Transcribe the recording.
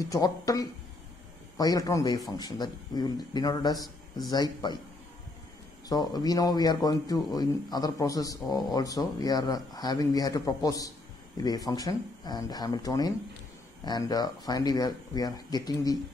The total pi electron wave function that we will denote it as xi pi. So we know we are going to, in other process also, we are having, we have to propose the wave function and Hamiltonian, and finally we are getting the